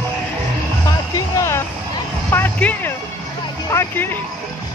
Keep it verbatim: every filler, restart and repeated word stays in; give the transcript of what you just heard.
Pagi lah. Pagi ya. Pagi.